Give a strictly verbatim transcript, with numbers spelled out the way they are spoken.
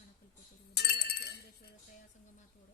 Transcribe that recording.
कल्पतरू देव असे अमरेश्वर तया संगमात्वर.